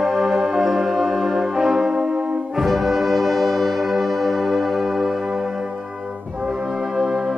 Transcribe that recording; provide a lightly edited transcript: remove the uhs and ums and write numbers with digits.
(no speech)